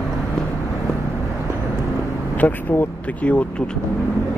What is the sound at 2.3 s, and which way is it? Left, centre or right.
Speech, left.